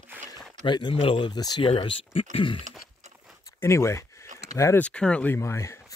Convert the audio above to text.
Right in the middle of the Sierras. Anyway, that is currently my